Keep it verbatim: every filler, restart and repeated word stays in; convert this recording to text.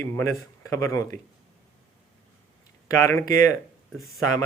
મને ખબર નહોતી, કારણ કે સામા.